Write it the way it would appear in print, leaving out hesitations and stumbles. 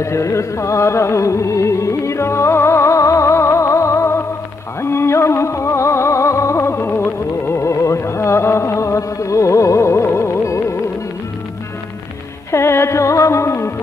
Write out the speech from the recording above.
계절 사랑이라 안녕하고 돌아서 해저문.